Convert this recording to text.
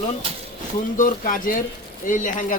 সুন্দর কাজের এই লেহেঙ্গা।